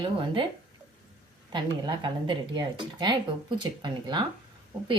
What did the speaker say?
வந்து தண்ணியெல்லாம் கலந்து ரெடியாக வச்சுருக்கேன். இப்போ உப்பு செக் பண்ணிக்கலாம். உப்பு.